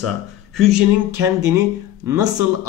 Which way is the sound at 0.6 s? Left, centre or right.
Centre.